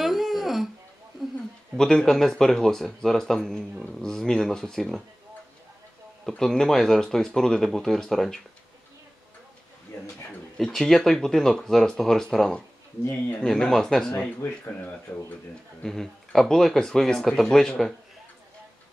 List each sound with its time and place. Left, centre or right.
0.0 s a sound: centre
1.8 s speech: centre
6.2 s speech: centre
10.6 s speech: centre
14.4 s speech: left
15.8 s speech: centre